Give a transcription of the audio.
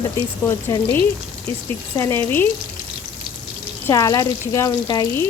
తీసుకోవచ్చండి. ఈ స్టిక్స్ అనేవి చాలా రుచిగా ఉంటాయి.